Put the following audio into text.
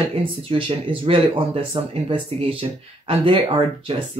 Institution is really under some investigation, and they are just